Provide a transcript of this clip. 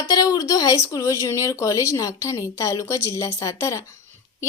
Satara Urdu high school व junior college, Nagthane, तालुका जिल्हा सातारा.